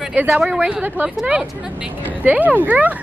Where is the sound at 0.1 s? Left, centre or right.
Right.